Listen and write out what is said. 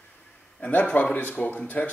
And that property is called